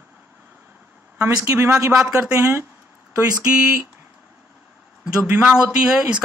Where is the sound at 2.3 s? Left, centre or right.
Right.